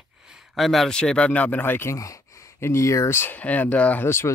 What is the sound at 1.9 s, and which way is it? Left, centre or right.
Speech, left.